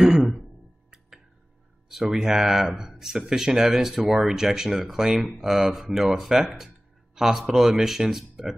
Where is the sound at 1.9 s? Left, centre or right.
Centre.